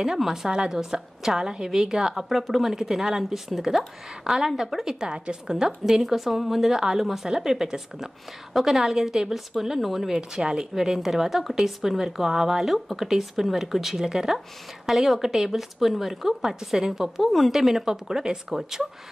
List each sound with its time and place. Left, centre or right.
0.0 s speech: centre
2.2 s speech: centre
5.0 s a woman's voice: right
6.0 s speech: centre
10.1 s a woman's voice: centre
14.0 s speech: centre
16.5 s speech: centre
16.9 s speech: centre